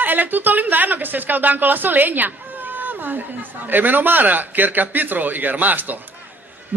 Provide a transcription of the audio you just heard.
E l'è tutto l'inverno che se scaudan co la so legna. Ah, ma anche, insomma. E meno male che er capitolo i gh'è rmasto.